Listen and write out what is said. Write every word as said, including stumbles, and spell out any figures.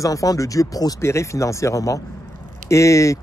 Enfants de Dieu prospérer financièrement et